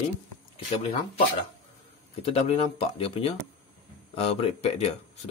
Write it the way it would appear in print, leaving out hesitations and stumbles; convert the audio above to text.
Kita boleh nampak dah. Kita dah boleh nampak dia punya brake pad dia.